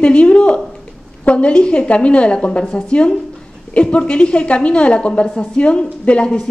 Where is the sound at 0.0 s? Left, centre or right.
Left.